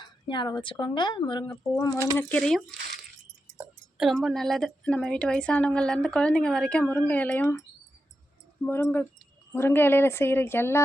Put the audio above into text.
ஞாபகம் வச்சுக்கோங்க, முருங்கைப்பூவும் முருங்கைக்கீரையும் ரொம்ப நல்லது. நம்ம வீட்டு வயசானவங்கள்லேருந்து குழந்தைங்க வரைக்கும் முருங்கை இலையும் முருங்கை இலையில செய்கிற எல்லா.